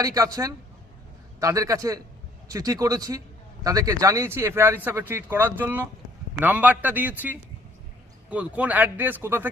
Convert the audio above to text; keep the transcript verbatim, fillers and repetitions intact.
আছেন, তাদের কাছে চিঠি করেছি, তাদেরকে জানিয়েছি এফআইআর হিসাবে ট্রিট করার জন্য, নাম্বারটা দিয়েছি, কোন অ্যাড্রেস, কোথা থেকে।